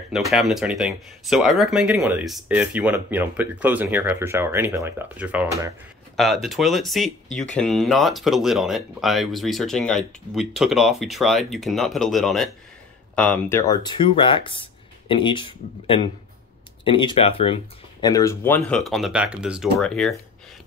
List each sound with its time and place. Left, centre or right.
0.1 s speech: centre